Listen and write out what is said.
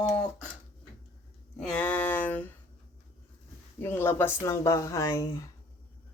Yan. Yung labas ng bahay.